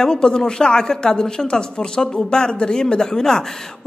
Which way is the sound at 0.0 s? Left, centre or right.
Centre.